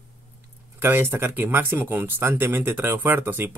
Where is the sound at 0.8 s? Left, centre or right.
Right.